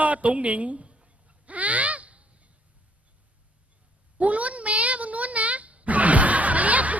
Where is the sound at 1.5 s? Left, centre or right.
Right.